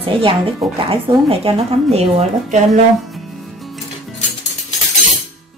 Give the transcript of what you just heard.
Sẽ dằn cái củ cải xuống để cho nó thấm đều ở lớp trên luôn.